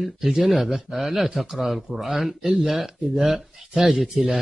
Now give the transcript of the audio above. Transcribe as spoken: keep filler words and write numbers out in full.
الجنابة، فلا تقرأ القرآن إلا إذا احتاجت إلى.